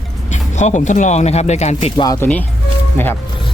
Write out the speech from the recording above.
พอผมทดลองนะครับโดยการปิดวาล์วตัวนี้ นะครับ